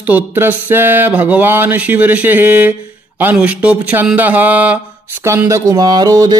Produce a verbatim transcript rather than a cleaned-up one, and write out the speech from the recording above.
स्तोत्रस्य भगवान् शिवऋषिः, अनुष्टुप् छन्दः, स्कन्दकुमारो।